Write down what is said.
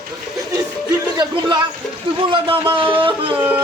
Gumla, তুই গুমলা না মা।